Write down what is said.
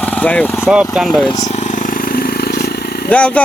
যাই হোক, সব ঠান্ডা হয়েছে। যাও যাও।